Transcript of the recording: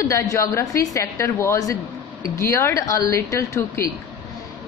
The geography sector was geared a little too quick.